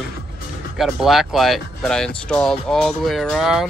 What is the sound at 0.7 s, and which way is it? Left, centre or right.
Speech, centre.